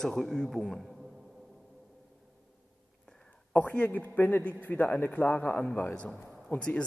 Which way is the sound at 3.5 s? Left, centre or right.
Left.